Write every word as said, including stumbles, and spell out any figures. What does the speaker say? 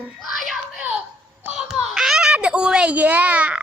Aa, yandı. Olamaz. Hadi oh my God.